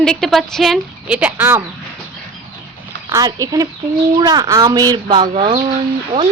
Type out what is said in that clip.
দেখতে পাচ্ছেন এটা আম, আর এখানে পুরা আমের বাগান।